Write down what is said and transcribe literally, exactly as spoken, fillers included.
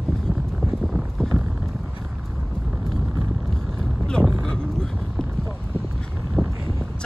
Longo.